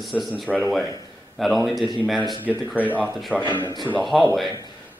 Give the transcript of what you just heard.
Assistance right away. Not only did he manage to get the crate off the truck and into the hallway,